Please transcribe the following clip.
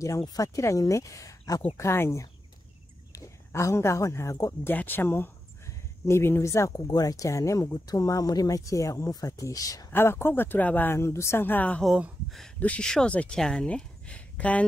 Kugira ngo ufatirane ako kanya aho ngaho ntago byacamo, ni ibintu bizakugora cyane mu gutuma muri makeya umufatisha. Abakobwa turi abantu dusa nkaho dushishoza cyane kandi.